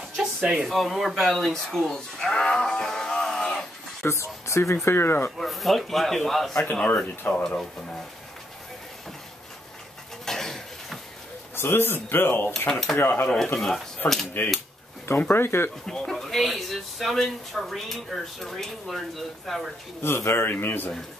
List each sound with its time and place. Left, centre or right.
0.2 s a sound: centre
0.7 s speech: centre
4.0 s speech: left
4.8 s speech: left
5.4 s speech: centre
6.5 s speech: left
10.2 s dishes: centre
11.5 s speech: left
13.6 s speech: centre
14.4 s speech: left
15.9 s speech: centre
20.0 s a man's voice: left
20.4 s speech: left